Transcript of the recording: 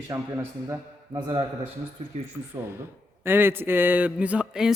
Şampiyonası'nda Nazar arkadaşımız Türkiye üçüncüsü oldu. Evet, en